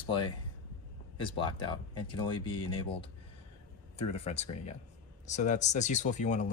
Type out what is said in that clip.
Display is blacked out and can only be enabled through the front screen again. So that's useful if you want to